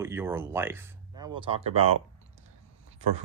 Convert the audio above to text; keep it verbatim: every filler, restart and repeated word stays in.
Your life. Now we'll talk about for